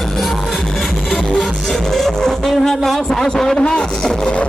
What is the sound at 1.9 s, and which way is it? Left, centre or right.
Vehicle, centre.